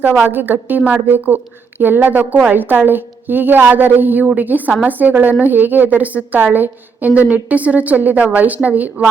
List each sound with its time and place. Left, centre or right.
0.0 s a woman's voice: centre